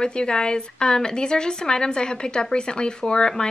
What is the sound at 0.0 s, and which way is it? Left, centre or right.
Speech, left.